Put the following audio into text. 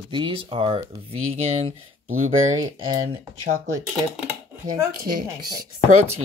These are vegan blueberry and chocolate chip pancakes. Protein pancakes.